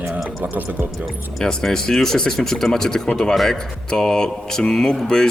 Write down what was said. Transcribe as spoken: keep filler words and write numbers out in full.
Dla każdego odbiorcy. Jasne, jeśli już jesteśmy przy temacie tych ładowarek, to czy mógłbyś